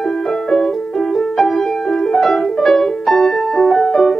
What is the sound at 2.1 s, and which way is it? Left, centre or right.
Music, centre.